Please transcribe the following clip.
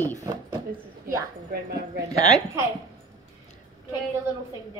This is Yeah. From Grandma Red. Okay. Okay. Take the little thing down.